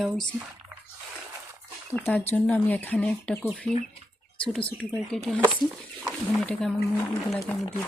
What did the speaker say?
উচিত। তো তার জন্য আমি এখানে একটা কফি ছোটো ছোটো করে কেটে নিচ্ছি। এখন এটাকে আমার মুরগিগুলোকে আমি দিয়ে।